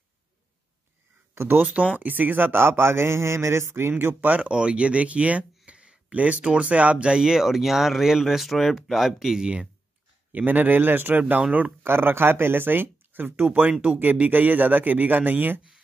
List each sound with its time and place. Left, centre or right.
1.6 s speech: right
4.1 s speech: right
4.5 s speech: right
10.3 s speech: right
11.8 s speech: right
13.5 s speech: right